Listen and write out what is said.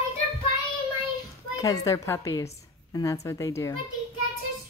Because they're puppies, and that's what they do. But they